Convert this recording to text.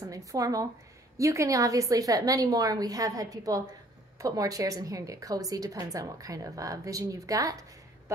Something formal. You can obviously fit many more, and we have had people put more chairs in here and get cozy. Depends on what kind of vision you've got.